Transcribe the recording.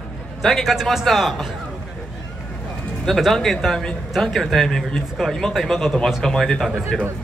じゃんけん勝ちました。なんかじゃんけんのタイミングいつか今か今かと待ち構えてたんですけど。